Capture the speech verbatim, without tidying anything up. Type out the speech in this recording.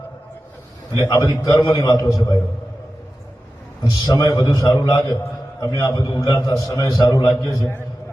એટલે આ બધી કર્મની વાતો છે ભાઈઓ. સમય બધું સારું લાગે, અમે આ બધું ઉડાડતા સમય સારું લાગીએ છે.